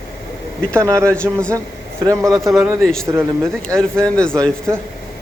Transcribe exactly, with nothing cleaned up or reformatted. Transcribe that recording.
Bir tane aracımızın fren balatalarını değiştirelim dedik. El freni de zayıftı.